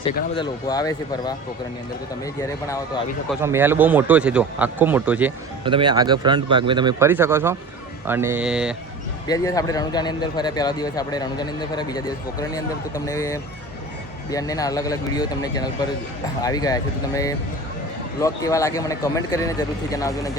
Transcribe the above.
છે. ઘણા બધા લોકો આવે છે ફરવા પોખરણની અંદર, તો તમે જ્યારે પણ આવો તો આવી શકો છો. મહેલ બહુ મોટો છે, જો આખો મોટો છે, તો તમે આગળ ફ્રન્ટ ભાગમાં તમે ફરી શકો છો. અને 2 દિવસ આપણે રણુજાની અંદર ફર્યા. પહેલા દિવસે આપણે રણુજાની અંદર ફર્યા, બીજા દિવસ પોખરણની અંદર. તો તમને બંનેના અલગ અલગ વિડીયો તમને ચેનલ પર આવી ગયા છે. તો તમે બ્લોગ કેવા લાગે મને કમેન્ટ કરીને જરૂરથી જણાવજો અને.